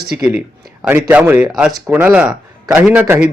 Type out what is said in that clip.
केली आणि त्यामुळे आज कोणाला काही ना काही.